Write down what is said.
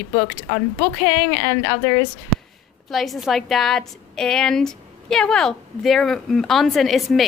Booked on Booking and others places like that. And yeah, well, their onsen is mixed.